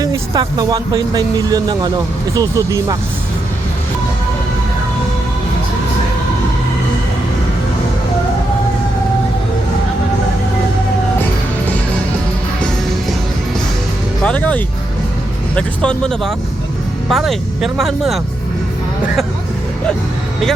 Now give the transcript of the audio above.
Yung stock na 1.9 million ng ano, Isuzu D-Max. Pare Koy, nagustuhan mo na ba? Pare, pirmahan mo na. Ikaw.